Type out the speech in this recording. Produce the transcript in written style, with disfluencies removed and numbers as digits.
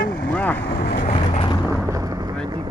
O mar. Aí de